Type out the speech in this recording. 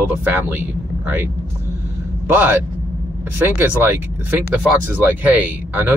A family, right? But Fink the fox is like, hey, I know